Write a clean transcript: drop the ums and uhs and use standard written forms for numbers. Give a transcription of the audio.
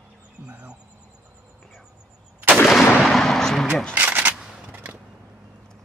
No. See him again.